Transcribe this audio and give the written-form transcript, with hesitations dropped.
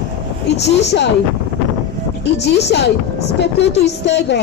I dzisiaj spokutuj z tego.